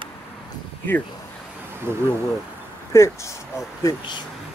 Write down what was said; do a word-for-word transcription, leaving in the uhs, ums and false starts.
Here in the real world. Pitch, a pitch.